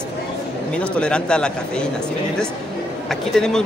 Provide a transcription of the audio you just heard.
Menos tolerante a la cafeína, ¿sí me entiendes? Aquí tenemos